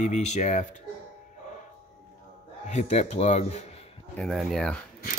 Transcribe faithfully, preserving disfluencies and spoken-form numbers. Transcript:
V shaft, hit that plug, and then yeah.